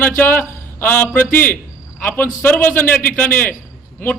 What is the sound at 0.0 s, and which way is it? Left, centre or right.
A man's voice, left.